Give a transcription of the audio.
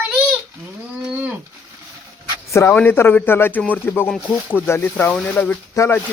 श्रावणी तर विठ्ठलाची मूर्ती बघून खूप खुश झाली. श्रावणीला विठ्ठलाची.